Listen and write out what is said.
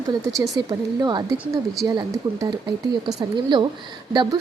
చేసే పనుల్లో ఆర్థికంగా విజయాలు అందుకుంటారు. అయితే ఈ యొక్క సమయంలో డబ్బు